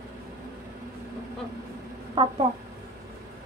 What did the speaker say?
Papa.